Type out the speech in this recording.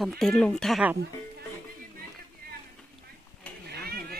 ทำเต็นท์โรงทาน